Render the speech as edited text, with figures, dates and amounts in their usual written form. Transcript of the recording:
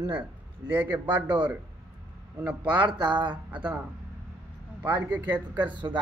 लेके बाडो और उन्हें पाड़ता अतना पाड़ के खेत कर सुधार।